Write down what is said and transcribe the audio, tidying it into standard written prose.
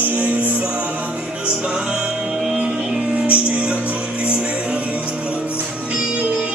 שאיפה מן הזמן, 2 דקות לפני ההתפכחות.